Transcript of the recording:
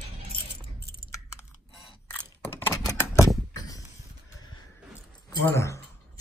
Voilà.